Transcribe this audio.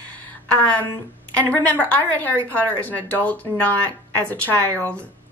And remember, I read Harry Potter as an adult, not as a child.